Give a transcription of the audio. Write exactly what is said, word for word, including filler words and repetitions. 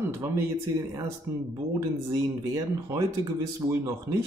Wann wir jetzt hier den ersten Boden sehen werden, heute gewiss wohl noch nicht.